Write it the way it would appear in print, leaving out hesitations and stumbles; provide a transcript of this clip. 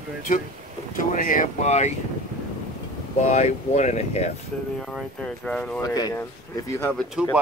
2.5 by 1.5. There they are right there, driving away again. If you have a 2 by